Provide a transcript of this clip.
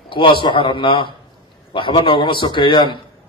Kuwaas waxaan rabnaa waxba noogama sokeeyaan.